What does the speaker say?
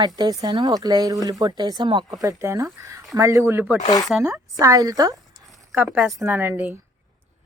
మట్టేసాను, ఒక లేయర్ ఉల్లి పొట్టేసాను, మొక్క పెట్టాను, మళ్ళీ ఉల్లి పొట్టేసాను, సాయిల్తో కప్పేస్తున్నానండి.